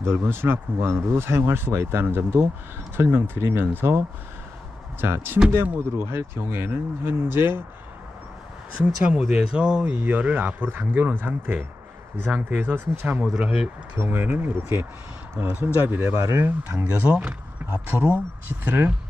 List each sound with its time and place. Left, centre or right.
0.0 s speech: right
5.0 s speech: right
9.5 s speech: centre
9.9 s speech: right
13.2 s speech: centre
13.9 s speech: right
16.2 s speech: right
16.7 s speech: centre